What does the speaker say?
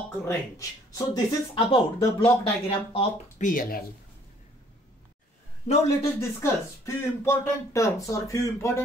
Range. So this is about the block diagram of PLL. Now let us discuss few important terms or few important